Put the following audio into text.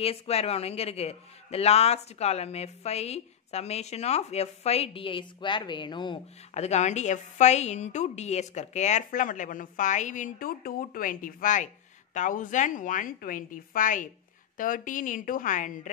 Square வேணும். எங்கே இருக்குது? இந்த last column FI summation of FI DI square வேணும். அதுக்காக வேண்டி FI into DA square கேர்ஃபுல்லாக மல்டிப்ளை பண்ணணும். 5 into 225, 1125, 13 into 100.